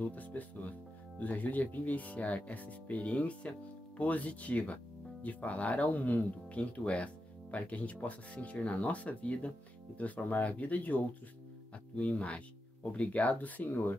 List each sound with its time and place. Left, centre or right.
0.0 s speech: left
12.0 s speech: left